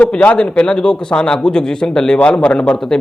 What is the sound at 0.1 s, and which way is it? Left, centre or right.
A man's voice, left.